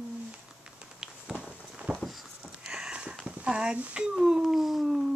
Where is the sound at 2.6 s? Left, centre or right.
Centre.